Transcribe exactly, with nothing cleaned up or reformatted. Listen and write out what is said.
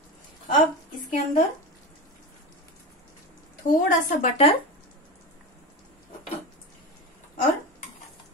अब इसके अंदर थोड़ा सा बटर और।